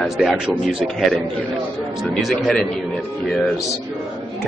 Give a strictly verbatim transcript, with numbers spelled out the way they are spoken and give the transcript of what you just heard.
As the actual music headend unit. So the music headend unit is